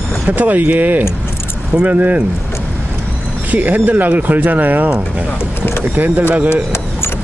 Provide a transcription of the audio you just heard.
캡터가 이게 보면은 키 핸들 lock을 걸잖아요. 이렇게 핸들 lock을.